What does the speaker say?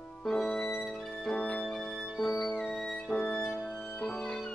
(no speech)